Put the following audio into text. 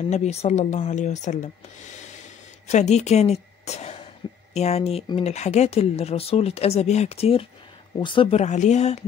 النبي صلى الله عليه وسلم. فدي كانت يعني من الحاجات اللي الرسول اتأذى بيها كتير وصبر عليها.